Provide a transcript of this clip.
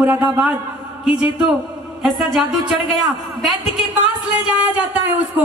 मुरादाबाद की जे तो ऐसा जादू चढ़ गया, वैद्य के पास ले जाया जाता है उसको।